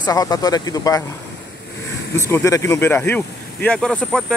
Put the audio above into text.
Essa rotatória aqui do bairro dos Cordeiros aqui no Beira Rio. E agora você pode pegar.